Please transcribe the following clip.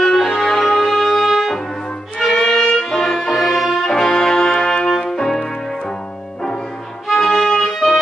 (no speech)